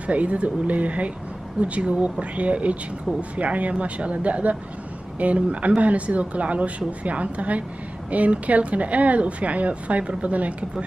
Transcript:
Faa-iidada uu leeyahay, wejiga wuu qurxiyaa, agingka uu fiican yahay, maasha Allah. Da-da cambahana sidoo kale caloosha uu fiican tahay. Kalekana aada u fiican yahay, fiber badanaa ka buux.